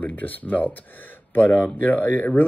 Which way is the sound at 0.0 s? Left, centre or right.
Left.